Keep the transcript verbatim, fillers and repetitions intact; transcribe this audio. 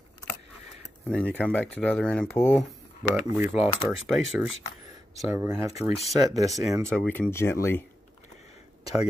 And then you come back to the other end and pull, but we've lost our spacers. So we're gonna have to reset this end so we can gently tug